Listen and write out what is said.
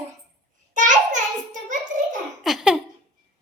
काहीच नाही, नुसतं पत्रिका.